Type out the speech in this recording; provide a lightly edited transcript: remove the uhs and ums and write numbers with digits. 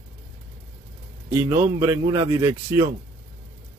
Y nombren una dirección.